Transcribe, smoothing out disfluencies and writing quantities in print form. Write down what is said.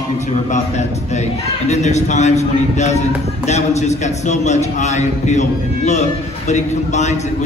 To her about that today. And then there's times when he doesn't. That one's just got so much eye appeal and look, but he combines it with